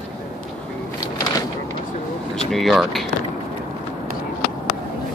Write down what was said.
There's New York.